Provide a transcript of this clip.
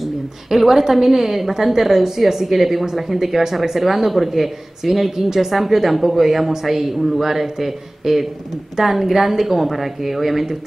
Bien. El lugar es también bastante reducido, así que le pedimos a la gente que vaya reservando, porque si bien el quincho es amplio, tampoco, digamos, hay un lugar tan grande como para que obviamente